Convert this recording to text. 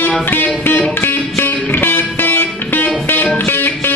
5, 4, 4, 2, 2, 5, 5, 4, 4, 2, 2.